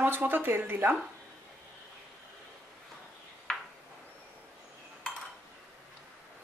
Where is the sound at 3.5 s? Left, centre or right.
Centre.